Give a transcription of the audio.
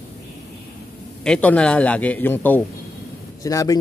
Ito na lagi, yung toe. Sinabi